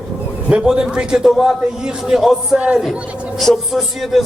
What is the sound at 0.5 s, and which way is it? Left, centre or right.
A man's voice, centre.